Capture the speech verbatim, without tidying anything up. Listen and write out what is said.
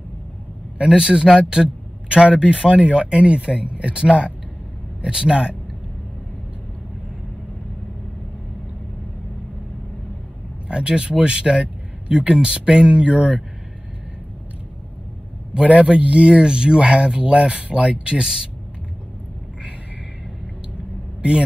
And this is not to try to be funny or anything. It's not. It's not. I just wish that you can spend your whatever years you have left, like just being